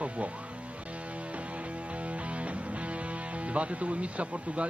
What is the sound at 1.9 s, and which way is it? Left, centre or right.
Speech, right.